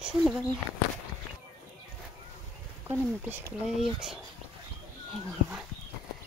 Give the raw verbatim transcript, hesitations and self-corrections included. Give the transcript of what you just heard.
Sini bagui. Kono mutis kwlai yok. He Bhagwan.